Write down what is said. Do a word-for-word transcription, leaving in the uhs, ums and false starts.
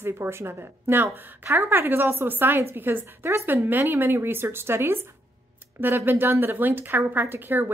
Portion of it. Now, chiropractic is also a science because there's been many, many research studies that have been done that have linked chiropractic care with